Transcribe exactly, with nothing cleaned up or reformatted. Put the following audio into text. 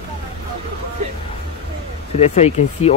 So that's why you can see.